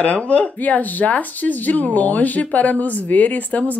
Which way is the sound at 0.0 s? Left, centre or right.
Left.